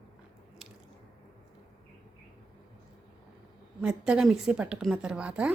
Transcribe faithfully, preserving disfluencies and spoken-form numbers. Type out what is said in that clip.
మెత్తగా మిక్సీ పట్టుకున్న తర్వాత.